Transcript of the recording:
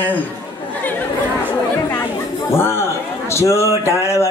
म सो टाढाबाट।